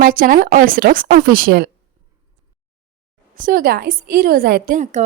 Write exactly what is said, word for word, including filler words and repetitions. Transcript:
My channel Orthodox Official. So guys, ఈరోజు అయితే అక్క.